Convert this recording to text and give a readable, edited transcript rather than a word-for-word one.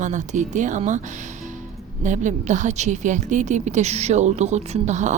Manat idi, amma nə bilim daha keyfiyyətli idi. Bir də şüşə olduğu üçün daha.